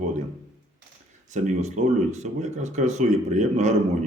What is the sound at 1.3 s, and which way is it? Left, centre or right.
A man's voice, right.